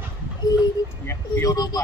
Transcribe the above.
Yeah, be on our way.